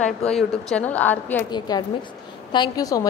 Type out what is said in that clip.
To our YouTube channel RPIT Academics. Thank you so much.